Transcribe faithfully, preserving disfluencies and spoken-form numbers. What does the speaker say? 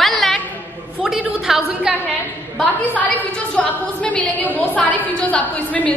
One lakh forty two thousand का है। बाकी सारे फीचर्स जो आपको उसमें मिलेंगे वो सारे फीचर्स आपको इसमें मिल।